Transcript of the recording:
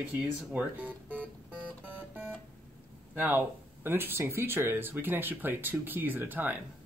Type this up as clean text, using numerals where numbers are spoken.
The keys work. Now, an interesting feature is we can actually play two keys at a time.